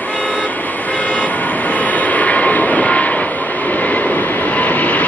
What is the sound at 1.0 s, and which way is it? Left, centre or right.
Vehicle, left.